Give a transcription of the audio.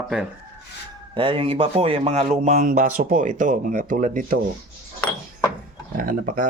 Kaya yung iba po, yung mga lumang baso po, ito, mga tulad nito. Napaka